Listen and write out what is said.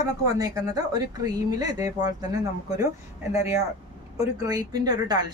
നമുക്ക് വന്നേക്കുന്നത് ഒരു ക്രീമിൽ ഇതേപോലെ തന്നെ നമുക്കൊരു എന്താ പറയുക ഒരു ഗ്രേപ്പിന്റെ ഒരു ഡൾ.